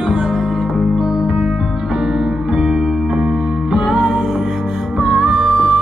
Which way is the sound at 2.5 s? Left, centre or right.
Right.